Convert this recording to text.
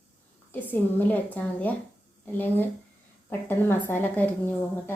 സിമ്മിൽ വെച്ചാൽ മതിയാ, അല്ലെങ്കിൽ പെട്ടെന്ന് മസാല കരിഞ്ഞു പോകും കേട്ടോ.